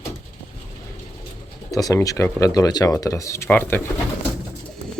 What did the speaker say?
Ta samiczka akurat doleciała teraz w czwartek.